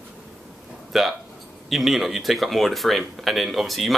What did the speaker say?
that you know, you take up more of the frame, and then obviously you